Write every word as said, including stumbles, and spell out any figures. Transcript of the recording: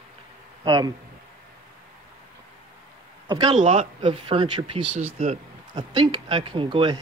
Um, I've got a lot of furniture pieces that I think I can go ahead.